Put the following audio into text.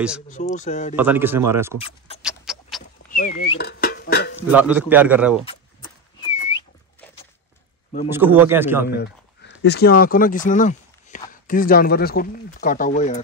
So sad. पता नहीं किसने मारा इसको। लाडू तक प्यार कर रहा है वो। इसको हुआ क्या इसकी आंख में? इसकी आंख को ना किसने ना, किसी जानवर ने इसको काटा हुआ यार।